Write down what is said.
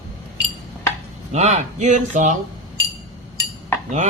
นะ ยื่นสอง นะ